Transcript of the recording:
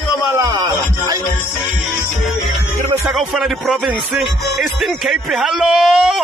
Malala. Ke re mesa kaofela di-province, Eastern Cape, hello.